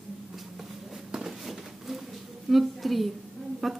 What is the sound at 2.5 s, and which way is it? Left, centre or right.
A woman's voice, centre.